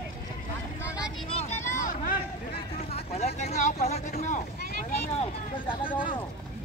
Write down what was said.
पहला ट्रैक में आओ, पहला ट्रैक में आओ, पहला में आओ, उधर ज्यादा जाओ।